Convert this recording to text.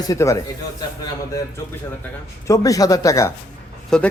হতে পারে? এটা হচ্ছে আপনার আমাদের 24,000 টাকা। 24,000 টাকা। তো।